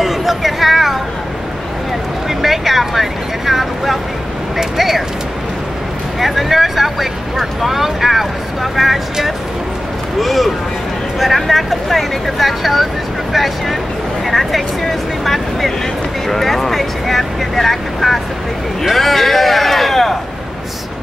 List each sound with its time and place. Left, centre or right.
0.0 s a sound: centre
2.2 s speech: centre
6.1 s speech: centre
10.2 s speech: centre